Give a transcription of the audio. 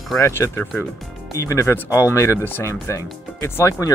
Scratch at their food, even if it's all made of the same thing. It's like when your